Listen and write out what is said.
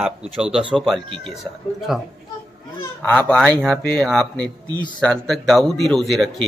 आपको 1400 पालकी के साथ। अच्छा। आप आए यहाँ पे, आपने 30 साल तक दाऊदी रोजे रखे।